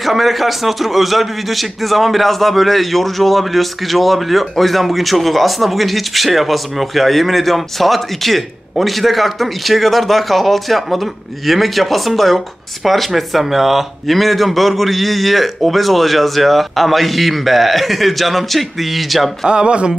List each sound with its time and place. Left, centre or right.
0.0 s a man's voice: centre
19.4 s speech: right